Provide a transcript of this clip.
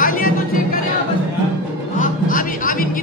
तो चेक करें आप इनकी।